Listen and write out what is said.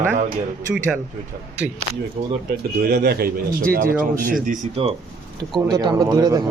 না? চুইঠাল। চুইঠাল। জি ভাই, কবুতরটা একটু ধইরা দেখাই ভাই। জি, অবশ্যই। জিনিস দিছি তো। তো কবুতরটা আমরা ধরে দেখাবো।